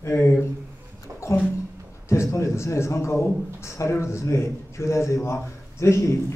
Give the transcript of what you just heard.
コンテストにですね、参加をされるですね、九大生はぜひ。